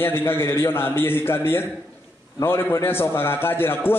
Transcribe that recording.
Nĩathing'agĩrĩrio na niĩ hikanie, no rĩmwe nĩacokaga akanjĩra kuo.